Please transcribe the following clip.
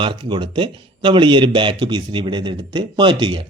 Marking കൊടുത്ത് നമ്മൾ ഈ ഒരു ബാക്ക് പീസിനെ ഇവിടെ നിന്ന് എടുത്ത് മാറ്റുകയാണ്.